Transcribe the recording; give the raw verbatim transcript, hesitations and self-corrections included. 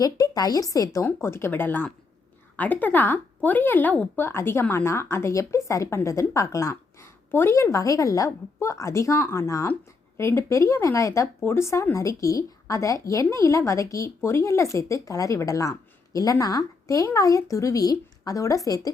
கெட்டி தயிர் சேர்த்தும் கொதிக்க விடலாம். அடுத்ததாக பொரியலில் உப்பு அதிகமானால் அதை எப்படி சரி பண்ணுறதுன்னு பார்க்கலாம். பொரியல் வகைகளில் உப்பு அதிகம் ஆனால் ரெண்டு பெரிய வெங்காயத்தை பொடுசாக நறுக்கி அதை எண்ணெயில் வதக்கி பொரியலில் சேர்த்து கிளறி விடலாம். இல்லைன்னா தேங்காயை துருவி அதோட சேர்த்து.